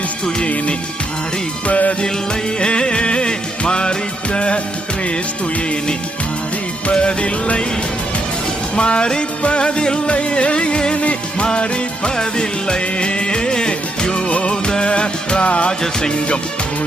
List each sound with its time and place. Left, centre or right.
0.3 s music: left
6.9 s music: left
8.7 s music: left
15.8 s music: centre